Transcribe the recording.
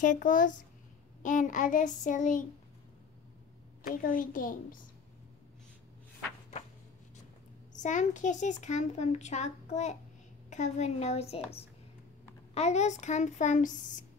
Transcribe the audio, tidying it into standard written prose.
Tickles and other silly giggly games. Some kisses come from chocolate-covered noses. Others come from